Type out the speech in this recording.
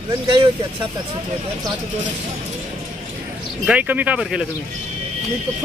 दोन गाई होत्या, 700-800 होत्या, आता दोनच. गाई कमी का बरं केलं तुम्ही? मी.